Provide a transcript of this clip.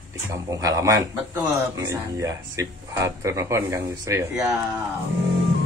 Di kampung halaman. Betul pisan. Iya, sip. Hatur nuhun, Kang Yusril. Siap.